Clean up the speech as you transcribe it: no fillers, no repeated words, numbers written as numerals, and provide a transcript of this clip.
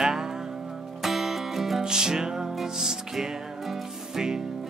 I just can't feel.